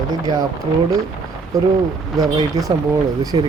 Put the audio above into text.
ഇത് gap road ഒരു variety സംഭവമാണ്. ഇത്.